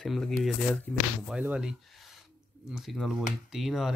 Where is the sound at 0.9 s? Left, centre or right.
Left.